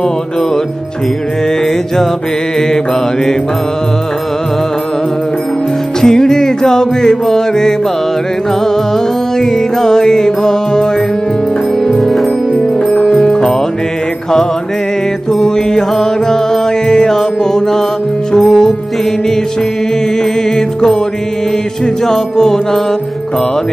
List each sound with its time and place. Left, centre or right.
5.9 s music: centre
9.4 s music: centre
11.9 s music: centre
12.9 s music: centre
15.4 s mantra: centre
16.8 s music: centre
18.4 s music: centre
20.5 s music: centre
22.0 s music: centre